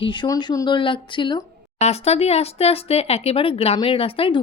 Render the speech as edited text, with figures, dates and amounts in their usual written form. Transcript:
ভীষণ সুন্দর লাগছিল। রাস্তা দিয়ে আস্তে আস্তে একেবারে গ্রামের রাস্তায়।